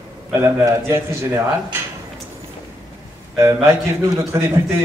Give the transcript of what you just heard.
Madame la directrice générale, Marie Guévenoux, notre députée.